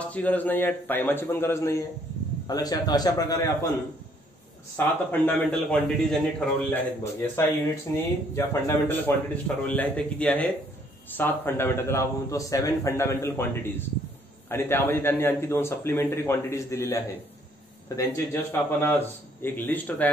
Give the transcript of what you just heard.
ची गरज नाही आहे, टायमाची पण गरज नाही आहे. लक्षात? अशा प्रकारे आपण सात फंडामेंटल क्वांटिटीज यांनी ठरवलेल्या आहेत. बघ, SI युनिट्सनी ज्या फंडामेंटल क्वांटिटीज ठरवलेल्या आहेत त्या किती आहेत? सात फंडामेंटल. त्याला आपण म्हणतो seven fundamental quantities. आणि त्यामध्ये त्यांनी आणखी दोन सप्लिमेंटरी क्वांटिटीज दिलेल्या आहेत. तर त्यांचे जस्ट आपण आज एक लिस्ट तयार.